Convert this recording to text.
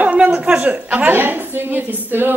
Men kanskje hæ? Jeg synger fistel og.